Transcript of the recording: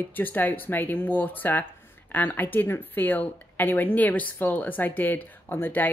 Just oats made in water. I didn't feel anywhere near as full as I did on the day.